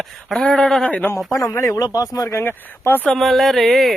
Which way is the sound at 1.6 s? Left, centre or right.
Left.